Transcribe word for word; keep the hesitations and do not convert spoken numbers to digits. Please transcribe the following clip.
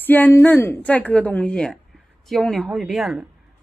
先嫩再搁东西，教你好几遍了。